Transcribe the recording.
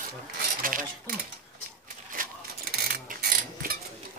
Kaşıktı mı?